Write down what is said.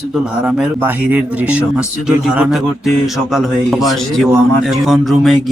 মসজিদুল হারামের বাহিরের দৃশ্য। মসজিদুল হারামে করতে সকাল হয়ে গেছে। জীবন আমার এখন রুমে।